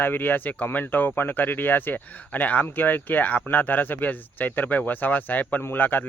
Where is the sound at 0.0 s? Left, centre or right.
Left.